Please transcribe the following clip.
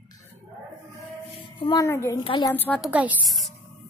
Aku mau nunjukin kalian suatu guys.